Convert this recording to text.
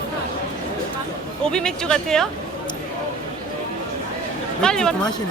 오비 맥주 같아요? 빨리 말. 맛이네.